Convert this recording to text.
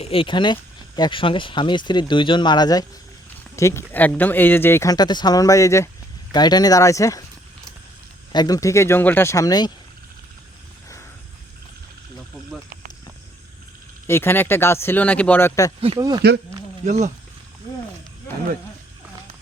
এইখানে একসঙ্গে স্বামী স্ত্রী দুইজন মারা যায়। ঠিক একদম এই যে এইখানটাতে সালমান ভাই এই যে গাড়িটা নিয়ে দাঁড়াইছে, একদম ঠিক এই জঙ্গলটার সামনেই। এইখানে একটা গাছ ছিল নাকি বড় একটা।